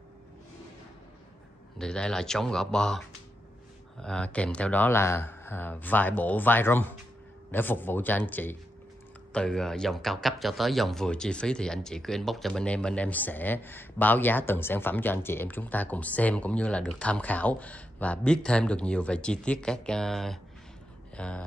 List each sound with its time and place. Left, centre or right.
1.8 s speech: centre
4.0 s speech: centre